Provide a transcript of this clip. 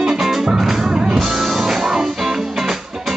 (no speech)